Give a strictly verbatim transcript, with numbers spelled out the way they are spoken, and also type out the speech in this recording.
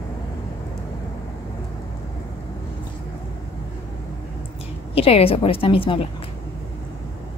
Y regreso por esta misma blanca.